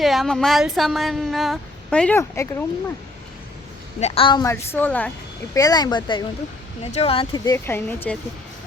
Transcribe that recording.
આમાં માલ સામાન ભર્યો એક રૂમમાં ને આ અમારું સોલાર, એ પહેલાંય બતાવ્યું હતું. ને જો આથી દેખાય નીચેથી.